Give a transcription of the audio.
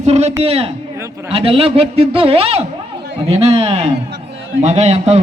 ಸುರ್ದೈತಿ. ಅದೆಲ್ಲ ಗೊತ್ತಿದ್ದು ಅದೇನ ಮಗ ಎಂತ.